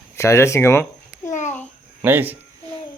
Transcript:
शाळेत जाशील का मग? नाही. नाहीच. नाही.